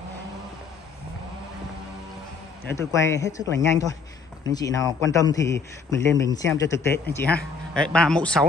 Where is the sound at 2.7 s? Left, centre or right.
Centre.